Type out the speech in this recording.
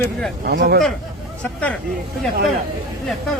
70, 70, 75, 75।